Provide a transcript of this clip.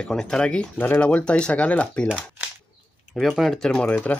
Conectar aquí, darle la vuelta y sacarle las pilas. Le voy a poner termorretráctil.